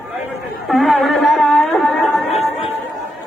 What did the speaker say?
पूरा होने जा रहा है।